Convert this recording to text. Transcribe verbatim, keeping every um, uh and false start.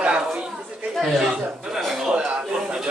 可以啊。